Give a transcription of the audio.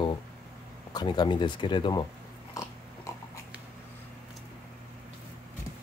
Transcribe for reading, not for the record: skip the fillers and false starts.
カミカミですけれども。